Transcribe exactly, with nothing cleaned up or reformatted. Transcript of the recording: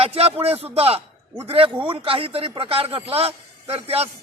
याच्या पुढे सुद्धा उद्रेक होऊन काहीतरी प्रकार घडला तर त्या.